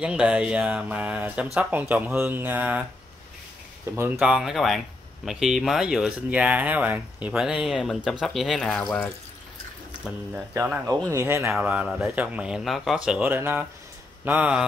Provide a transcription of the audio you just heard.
Vấn đề mà chăm sóc con chồn hương con đó các bạn, mà khi mới vừa sinh ra các bạn thì phải mình chăm sóc như thế nào và mình cho nó ăn uống như thế nào là để cho mẹ nó có sữa để nó.